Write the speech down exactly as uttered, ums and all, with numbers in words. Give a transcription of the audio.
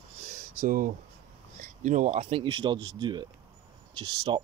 So, you know what, I think you should all just do it. Just stop.